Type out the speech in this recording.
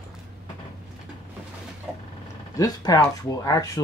This pouch will actually